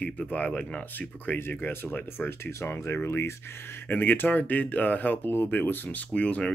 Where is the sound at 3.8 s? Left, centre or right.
Left.